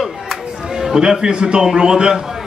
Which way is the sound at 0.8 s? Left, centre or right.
Centre.